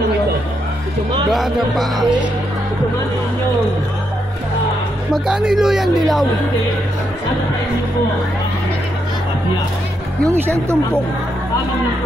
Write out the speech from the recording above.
Brother Paas. Magkano yung luyang dilaw? Yung isang tumpok.